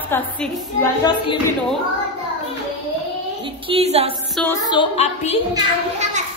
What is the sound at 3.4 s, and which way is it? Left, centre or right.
Speech, centre.